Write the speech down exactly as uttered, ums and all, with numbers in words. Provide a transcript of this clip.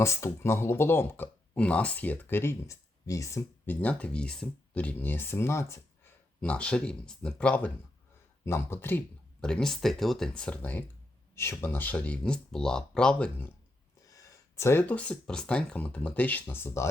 Наступна головоломка. У нас є така рівність. вісім відняти вісім дорівнює сімнадцять. Наша рівність неправильна. Нам потрібно перемістити один сірник, щоб наша рівність була правильною. Це є досить простенька математична задача.